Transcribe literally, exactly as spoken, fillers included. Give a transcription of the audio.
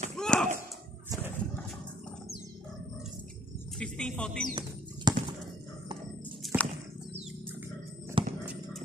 Fifteen fourteen.